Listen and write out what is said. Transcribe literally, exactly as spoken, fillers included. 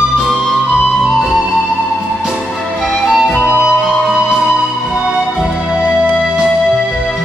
(no speech)